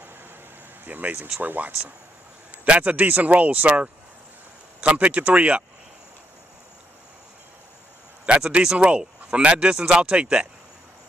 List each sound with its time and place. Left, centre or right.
0.8 s speech: right
8.3 s speech: centre